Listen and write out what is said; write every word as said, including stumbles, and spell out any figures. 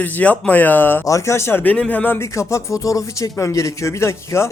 Yapma ya. Arkadaşlar, benim hemen bir kapak fotoğrafı çekmem gerekiyor. Bir dakika.